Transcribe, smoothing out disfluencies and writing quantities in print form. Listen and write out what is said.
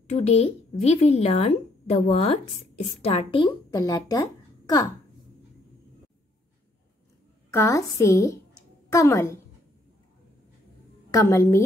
Today we will learn the words starting the letter Ka. Ka se Kamal. Kamal.